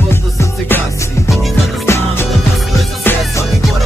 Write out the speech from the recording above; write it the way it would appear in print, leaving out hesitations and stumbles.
Život srce gasi. I kada znam da kasno je za sve, svaki korak.